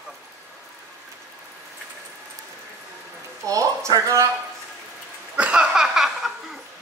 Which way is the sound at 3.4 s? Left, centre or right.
Right.